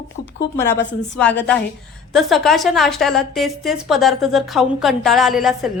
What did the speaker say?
खूप खूप मनापासून स्वागत आहे. तर सकाळच्या नाश्त्याला तेच तेच पदार्थ जर खाऊन कंटाळा आलेला असेल.